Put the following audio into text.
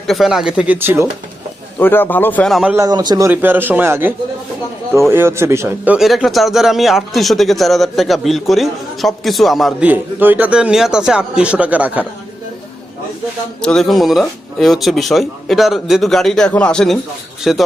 একটা ফ্যান আগে থেকে ছিল, তো এটা ভালো ফ্যান, আমারই লাগানো ছিল রিপেয়ারের সময় আগে। তো এই হচ্ছে বিষয়। তো এর একটা চার্জার আমি 3800 থেকে 4000 টাকা বিল করি সব কিছু আমার দিয়ে। তো এটাতে নিয়াত আছে 3800 টাকা রাখার। তো দেখুন বন্ধুরা, এই হচ্ছে বিষয়। এটার যেহেতু গাড়িটা এখনো আসেনি, সে তো।